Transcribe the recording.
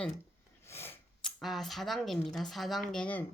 4단계입니다. 4단계는.